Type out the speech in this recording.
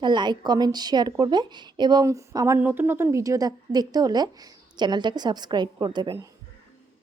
Like, comment, share করবে এবং আমার নতুন নতুন ভিডিও দেখতে হলে চ্যানেলটাকে সাবস্ক্রাইব করে দেবেন।